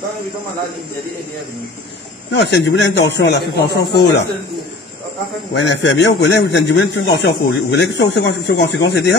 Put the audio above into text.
Non, si enn dimoun ena tansion la, so tansion for la. Ou enn infirmie, ou kone, si enn dimoun so tansion for, ou kone ki so konsekans ete,